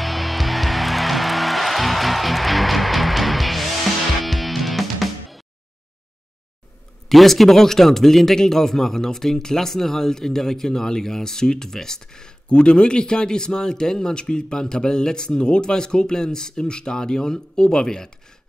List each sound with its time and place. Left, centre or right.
0.0 s music: centre
7.1 s speech: centre
12.4 s speech: left; by 18.1 s centre